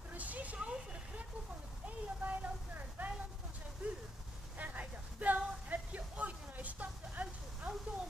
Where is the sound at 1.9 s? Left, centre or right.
Right.